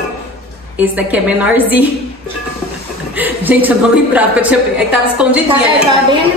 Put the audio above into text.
Esse daqui é menorzinho. Gente, eu não lembrava que eu tinha pegado. É que tava escondidinha, né? Tava bem ali.